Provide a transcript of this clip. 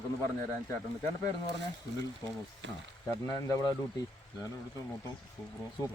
ഒന്ന് പറഞ്ഞുതരാൻ ചേട്ടന്റെ പേരെന്ന് പറഞ്ഞേ? സുനിൽ തോമസ്. ആ, ചേട്ടന് എന്താ ഇവിടെ ഡ്യൂട്ടി? ഞാൻ ഇവിടുത്തെ മൊത്തം സൂപ്പർ.